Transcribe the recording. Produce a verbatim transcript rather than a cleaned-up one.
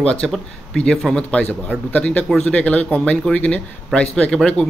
হোৱাটছএপত P D F ফৰ্মত পাই যাব। আৰু দুটা তিনিটা কোৰ্চ যদি একেলগে কম্বাইন কৰি কিনে প্ৰাইচটো একেবাৰে।